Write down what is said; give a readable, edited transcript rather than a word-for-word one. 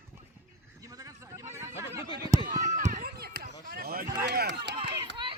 Дима до конца, Дима до конца. Молодец!